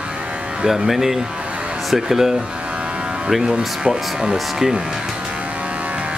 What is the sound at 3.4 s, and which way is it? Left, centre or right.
Speech, centre.